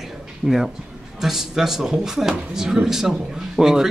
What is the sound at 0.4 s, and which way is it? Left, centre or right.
Speech, right.